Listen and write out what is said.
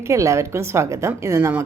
എല്ലാവർക്കും സ്വാഗതം. ഇന്ന് നമുക്ക്